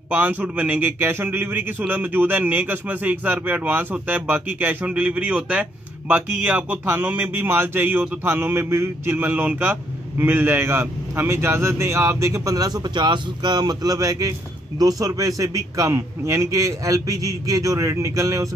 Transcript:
5 suit बनेंगे। Cash on delivery की सहूलत मौजूद है। नए कस्टमर से 1000 रुपये एडवांस होता है, बाकी cash on delivery होता है। बाकी ये आपको थानों में भी माल चाहिए हो तो थानों में भी चिलमन लोन का मिल जाएगा। हमें इजाज़त दें। आप देखें 1550 का मतलब है कि 200 रुपये से भी कम, यानी कि LPG के जो रेट निकलने उस।